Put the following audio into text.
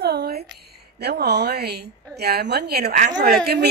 Rồi, đúng rồi. Trời, mới nghe đồ ăn thôi là cái.